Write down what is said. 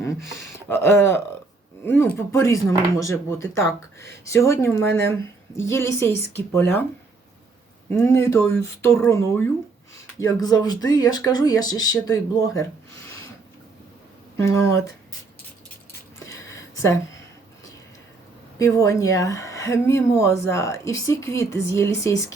Ну, по-різному може бути. Так, сьогодні в мене Єлісейські поля. Не тою стороною, як завжди. Я ж кажу, я ж ще той блогер. От. Все. Півонія, мімоза і всі квіти з Єлісейських.